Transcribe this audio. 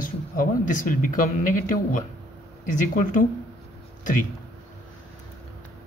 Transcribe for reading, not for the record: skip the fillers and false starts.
To power, this will become negative 1 is equal to 3.